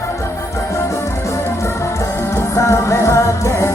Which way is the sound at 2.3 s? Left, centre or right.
Left.